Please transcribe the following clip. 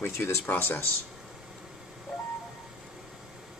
Me through this process.